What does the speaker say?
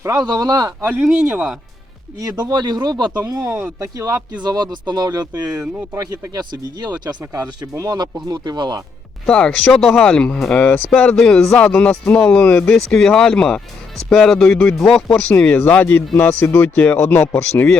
Правда, вона алюмінієва і доволі груба, тому такі лапки з заводу встановлювати, ну, трохи таке собі діло, чесно кажучи, бо можна погнути вала. Так, щодо гальм. Спереду, ззаду у нас встановлені дискові гальма. Спереду йдуть двохпоршневі, ззаді у нас йдуть однопоршневі.